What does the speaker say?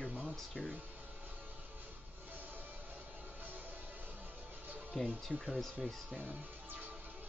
Your monster. Gain 2 cards face down.